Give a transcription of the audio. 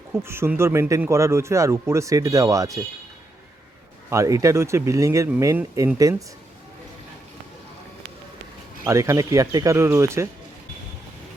খুব সুন্দর মেনটেন করা রয়েছে, আর উপরে সেট দেওয়া আছে। আর এটা রয়েছে বিল্ডিংয়ের মেন এন্ট্রেন্স। আর এখানে কেয়ারটেকারও রয়েছে।